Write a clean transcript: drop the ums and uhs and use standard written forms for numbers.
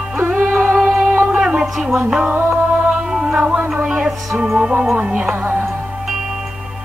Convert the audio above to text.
Mugambe ti wano na wano Yesu owowonya.